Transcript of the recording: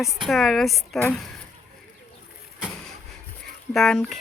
রাস্তা রাস্তা, ধান।